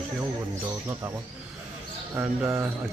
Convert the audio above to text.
The old wooden doors, not that one. And I